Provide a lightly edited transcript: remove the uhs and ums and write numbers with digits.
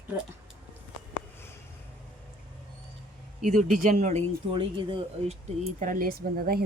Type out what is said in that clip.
ಇದು ಡಿಸೈನ್ ನೋಡಿ, ಹಿಂಗೆ ತೋಳಿಗೆ ಇದು ಇಷ್ಟು ಈ ಥರ ಲೇಸ್ ಬಂದದ.